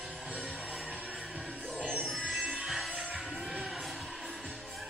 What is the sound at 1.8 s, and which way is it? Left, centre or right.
Music, right.